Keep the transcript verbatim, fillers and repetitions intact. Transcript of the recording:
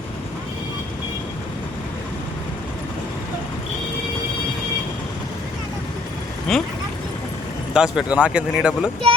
ఉం? దాచిపెట్టుకో, నాకెందుకు నీ డబ్బులు?